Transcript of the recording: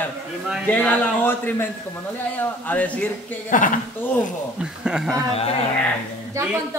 Llega la otra y me, como no le vaya a decir que gran tufo. Ya con